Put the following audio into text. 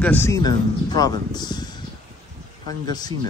Pangasinan province. Pangasinan.